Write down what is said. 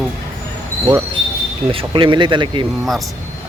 মানে সকলে মিলেই তাহলে কি মারছে।